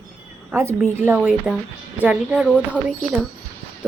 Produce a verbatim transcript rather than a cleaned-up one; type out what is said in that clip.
আজ মেঘলা ওয়েদার, জানি না রোদ হবে কি না। তো।